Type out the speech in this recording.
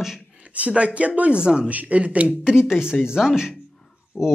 Se daqui a 2 anos ele tem 36 anos,